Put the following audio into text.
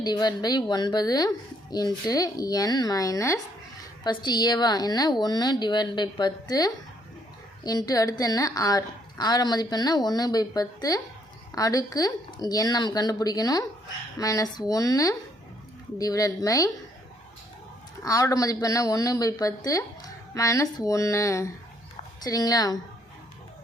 Divide by 9 into n minus first ஏவா என்ன? 1 divide by 10 into அடுத்து என்ன? ஆர். ஆறு மதிப்பு என்ன? 1 பை 10 அடுக்கு என் நம்ம கண்டுபிடிக்கணும். Minus 1 divide by ஆரோட மதிப்பு என்ன? 1 பை 10 மைனஸ் 1. சரிங்களா?